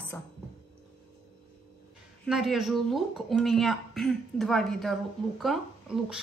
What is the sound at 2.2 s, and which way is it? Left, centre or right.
Speech, centre.